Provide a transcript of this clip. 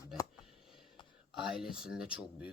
Ailesinde çok büyük.